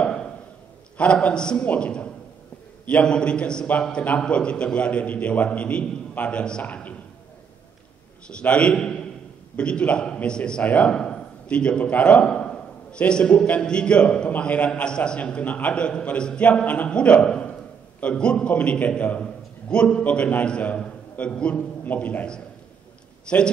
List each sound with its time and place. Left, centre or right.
0.0 s a sound: centre
0.9 s a man's voice: centre
8.3 s a man's voice: centre